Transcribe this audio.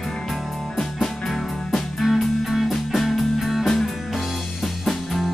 (no speech)